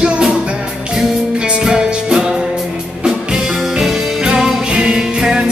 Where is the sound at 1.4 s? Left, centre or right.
Centre.